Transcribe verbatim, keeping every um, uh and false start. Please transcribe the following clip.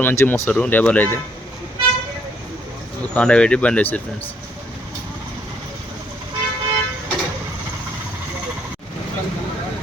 మంచిగా మోస్తారు లేబర్లు అయితే. కాండ పెట్టి బండి వేస్తారు ఫ్రెండ్స్.